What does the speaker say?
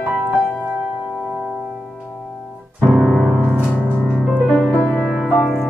(no speech)